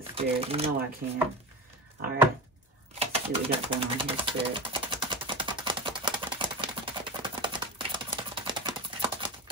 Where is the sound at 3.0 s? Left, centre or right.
Centre.